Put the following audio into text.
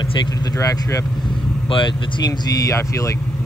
Take it to the drag strip, but the Team Z, I feel like,